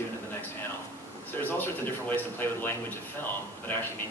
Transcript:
Into the next panel. So there's all sorts of different ways to play with language of film, but actually.